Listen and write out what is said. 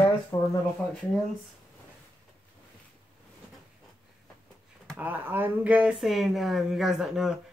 Guys, for Metalfight fans. I'm guessing you guys don't know.